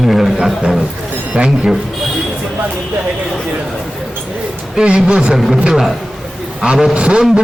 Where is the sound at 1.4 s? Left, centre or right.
Right.